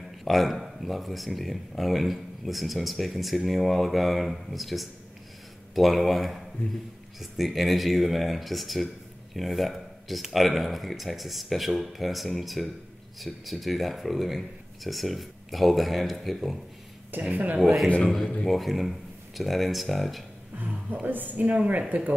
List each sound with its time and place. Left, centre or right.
0.2 s speech: centre
17.2 s speech: right
18.0 s a man's voice: centre
20.5 s speech: right